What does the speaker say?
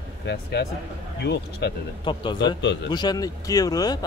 Краска si yo'q hech qayerda. Top toza. Top toza. Bu o'shanda 2 yevro.